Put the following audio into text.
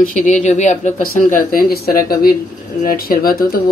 शीरिया जो भी आप लोग पसंद करते हैं, जिस तरह का भी रेड शरबत हो तो वो।